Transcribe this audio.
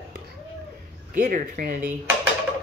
Get her, Trinity.